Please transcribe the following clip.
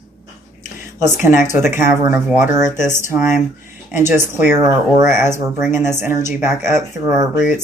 Let's connect with a cavern of water at this time and just clear our aura as we're bringing this energy back up through our roots.